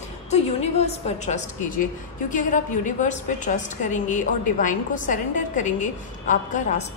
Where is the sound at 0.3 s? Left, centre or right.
Centre.